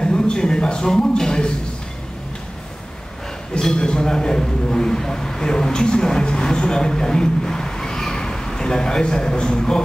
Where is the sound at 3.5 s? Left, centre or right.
Centre.